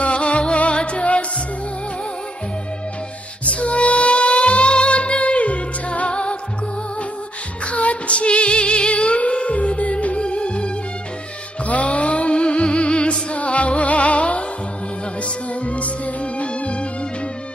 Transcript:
무거워졌어. 손을 잡고 같이 우는 검사와 여선생.